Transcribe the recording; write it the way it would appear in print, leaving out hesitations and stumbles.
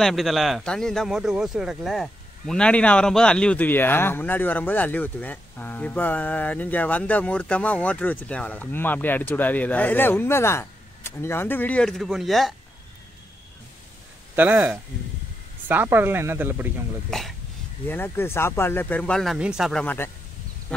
எப்படி தல? தண்ணி தான் மோட்ரு ஓசு கிடக்கல. முன்னாடி நான் வரும்போது அள்ளி ஊற்றுவியா? ஆமாம், முன்னாடி வரும்போது அள்ளி ஊற்றுவேன். இப்போ நீங்கள் வந்த முகூர்த்தமாக மோட்ரு வச்சுட்டேன், அவ்வளோதான். சும்மா அப்படியே அடிச்சு விடாது ஏதாவது. இல்லை, உண்மைதான். நீங்கள் வந்து வீடியோ எடுத்துகிட்டு போனீங்க. தல, சாப்பாடெல்லாம் என்ன தலை பிடிக்கும் உங்களுக்கு? எனக்கு சாப்பாடில் பெரும்பாலும் நான் மீன் சாப்பிட மாட்டேன்.